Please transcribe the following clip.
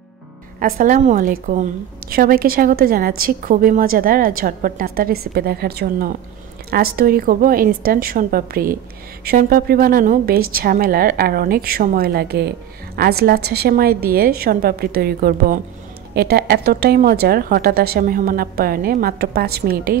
আসসালামু আলাইকুম, সবাইকে স্বাগত জানাচ্ছি খুবই মজাদার আর ঝটপট নাস্তার রেসিপি দেখার জন্য। আজ তৈরি করব ইনস্ট্যান্ট শনপাপড়ি। শনপাপড়ি বানানো বেশ ঝামেলার আর অনেক সময় লাগে। আজ লাচ্ছা সেমাই দিয়ে শনপাপড়ি তৈরি করব। এটা এতটাই মজার, হঠাৎ আসা মেহমান আপ্যায়নে মাত্র 5 মিনিটেই।